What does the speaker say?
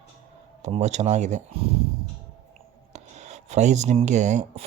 ತುಂಬ ಚೆನ್ನಾಗಿದೆ. ಪ್ರೈಸ್ ನಿಮಗೆ.